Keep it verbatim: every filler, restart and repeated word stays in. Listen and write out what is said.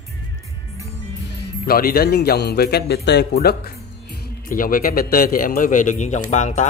Rồi đi đến những dòng vê kép bê tê của Đức. Thì dòng vê kép bê tê thì em mới về được những dòng ba tám.